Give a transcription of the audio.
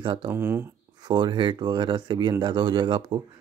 दिखाता हूँ, फोरहेड वगैरह से भी अंदाज़ा हो जाएगा आपको।